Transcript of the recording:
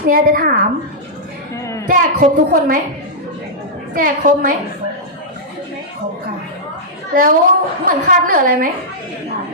เนี่ยจะถาม แจกครบทุกคนไหม แจกครบไหม ครบค่ะ แล้วเหมือนคาดเหลืออะไรไหม